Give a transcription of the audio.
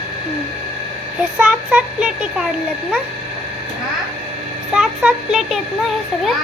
हे सात सात प्लेटी काढल्यात ना? सात सात प्लेट आहेत ना हे सगळे?